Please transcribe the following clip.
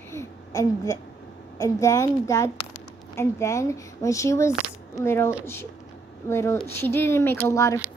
And then when she was little, she didn't make a lot of.